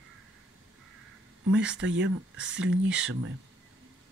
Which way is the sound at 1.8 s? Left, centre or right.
Right.